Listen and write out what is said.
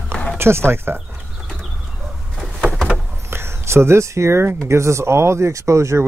Just like that. So this here gives us all the exposure.